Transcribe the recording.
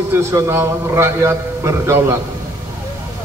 Konstitusional rakyat berdaulat.